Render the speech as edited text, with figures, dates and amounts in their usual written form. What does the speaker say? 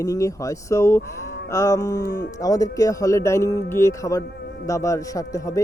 ডাইনিংয়ে হয়। সো আমাদেরকে হলে ডাইনিং গিয়ে খাবার দাবার সারতে হবে।